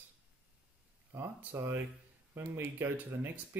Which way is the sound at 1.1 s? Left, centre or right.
Right.